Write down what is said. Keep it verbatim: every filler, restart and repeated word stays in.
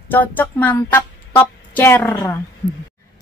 Cocok, mantap, top chair.